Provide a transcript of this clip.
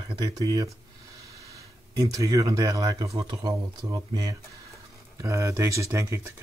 Gedetailleerd interieur en dergelijke voor toch wel wat meer. Deze is denk ik te